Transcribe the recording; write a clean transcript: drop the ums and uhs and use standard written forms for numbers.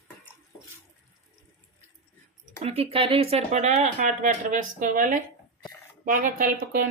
మనకి కర్రీ సరిపడా hot water వేసుకోవాలి. బాగా కలుపుకొని.